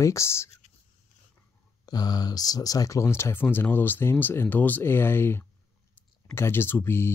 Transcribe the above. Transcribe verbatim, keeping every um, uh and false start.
Uh, cyclones, typhoons, and all those things. And those A I gadgets will be